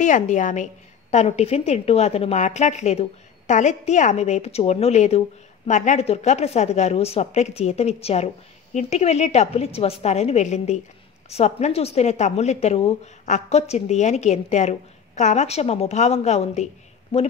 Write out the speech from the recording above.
అంది ఆమె. తను టిఫిన్ తింటూ అతను మాట్లాడలేదు. తలెత్తి ఆమె వైపు చూడనూ లేదు. మర్నాడు దుర్గాప్రసాద్ గారు స్వప్నకి జీతం ఇచ్చారు. ఇంటికి వెళ్ళి డబ్బులిచ్చి వస్తానని వెళ్ళింది. స్వప్నం చూస్తూనే తమ్ముళ్ళిద్దరూ అక్కొచ్చింది అని గెంతారు. కామాక్షమ్మ ముభావంగా ఉంది.